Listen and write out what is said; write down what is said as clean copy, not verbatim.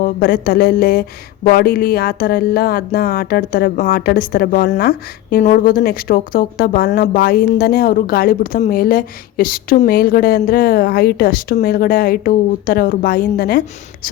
ಬರೀ ತಲೆಯಲ್ಲೇ, ಬಾಡಿಲಿ ಆ ಥರ ಎಲ್ಲ ಅದನ್ನ ಆಟಾಡ್ತಾರೆ, ಆಟಾಡಿಸ್ತಾರೆ ಬಾಲ್ನ. ನೀವು ನೋಡ್ಬೋದು, ನೆಕ್ಸ್ಟ್ ಹೋಗ್ತಾ ಹೋಗ್ತಾ ಬಾಲ್ನ ಬಾಯಿಂದನೇ ಅವರು ಗಾಳಿ ಬಿಡ್ತಾ ಮೇಲೆ ಎಷ್ಟು ಮೇಲ್ಗಡೆ ಅಂದರೆ ಹೈಟ್, ಅಷ್ಟು ಮೇಲ್ಗಡೆ ಹೈಟು ಊದ್ತಾರೆ ಅವರು ಬಾಯಿಂದನೇ.